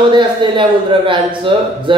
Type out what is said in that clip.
मध्ये असलेल्या मूलद्रव्यांचं जर